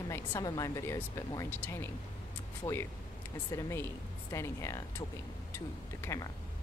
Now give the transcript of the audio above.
Make some of my videos a bit more entertaining for you instead of me standing here talking to the camera.